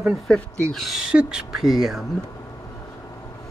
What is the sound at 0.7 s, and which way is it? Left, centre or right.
Speech, centre.